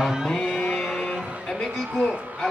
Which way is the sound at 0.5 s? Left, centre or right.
Centre.